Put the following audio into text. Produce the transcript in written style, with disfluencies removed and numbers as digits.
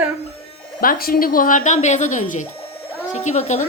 Bak şimdi buhardan beyaza dönecek. Çeki bakalım.